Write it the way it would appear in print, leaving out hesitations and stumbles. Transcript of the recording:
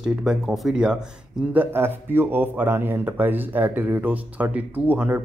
State Bank of India in the FPO of Adani Enterprises at a rate of 3200.